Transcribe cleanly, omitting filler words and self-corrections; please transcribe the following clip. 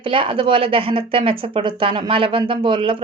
അതുപോലെ ദഹനത്തെ മെച്ചപ്പെടുത്താനും മലബന്ധം പോലുള്ള